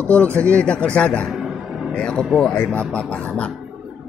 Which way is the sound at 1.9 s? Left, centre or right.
Centre.